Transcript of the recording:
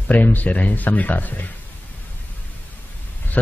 प्रेम से रहें, समता से रहें।